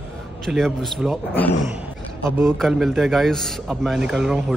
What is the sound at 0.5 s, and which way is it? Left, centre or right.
A man's voice, centre.